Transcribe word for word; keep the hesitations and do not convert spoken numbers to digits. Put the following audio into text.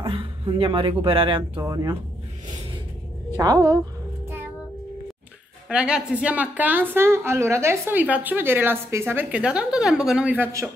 Andiamo a recuperare Antonio. Ciao. Ciao. Ragazzi, siamo a casa. Allora adesso vi faccio vedere la spesa, perché da tanto tempo che non vi faccio.